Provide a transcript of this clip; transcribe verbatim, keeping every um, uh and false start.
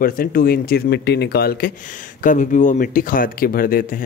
Percent to inches मिट्टी निकाल के कभी भी वो मिट्टी खाद के भर देते हैं।